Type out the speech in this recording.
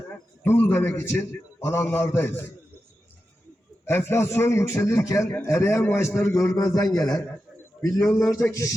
dur demek için alanlardayız. Enflasyon yükselirken eriyen maaşları görmezden gelen milyonlarca kişi.